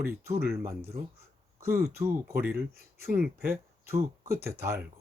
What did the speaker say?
고리 둘을 만들어 그 두 고리를 흉패 두 끝에 달고.